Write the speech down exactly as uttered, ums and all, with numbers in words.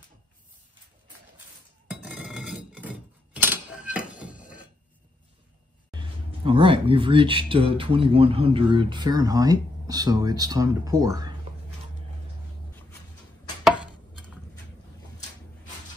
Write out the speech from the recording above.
All right, we've reached uh, twenty-one hundred Fahrenheit, so it's time to pour.